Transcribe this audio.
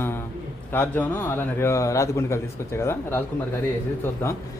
టార్జోను అలానే రాతి గుండెకాయలు తీసుకొచ్చా కదా, రాజ్కుమార్ గారి వేసి చూద్దాం.